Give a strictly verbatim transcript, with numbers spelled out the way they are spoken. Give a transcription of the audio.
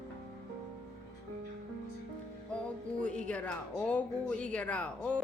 어구 이겨라, 어구 이겨라.